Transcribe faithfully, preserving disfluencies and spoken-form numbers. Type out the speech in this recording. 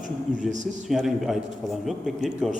Çünkü ücretsiz. Herhangi bir aidat falan yok. Bekleyip görsün.